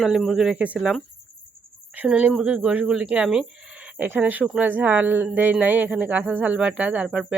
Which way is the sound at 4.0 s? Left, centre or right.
Right.